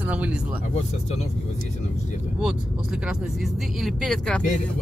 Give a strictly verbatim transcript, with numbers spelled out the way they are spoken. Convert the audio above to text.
Она вылезла. А вот с остановки, вот здесь она где-то. Вот, после красной звезды или перед красной Перед, звездой.